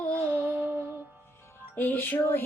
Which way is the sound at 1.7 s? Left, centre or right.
Left.